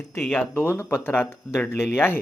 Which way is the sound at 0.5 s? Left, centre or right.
Left.